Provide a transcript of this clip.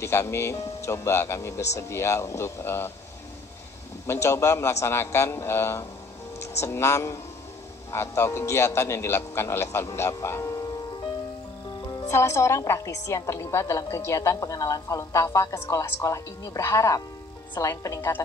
Jadi kami bersedia untuk mencoba melaksanakan senam atau kegiatan yang dilakukan oleh Falun Dafa. Salah seorang praktisi yang terlibat dalam kegiatan pengenalan Falun Dafa ke sekolah-sekolah ini berharap, selain peningkatan